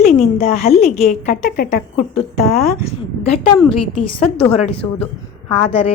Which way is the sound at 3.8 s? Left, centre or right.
Left.